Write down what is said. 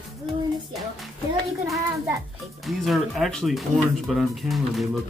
Blue and this yellow. Taylor, you can have that paper. These are actually orange, but on camera they look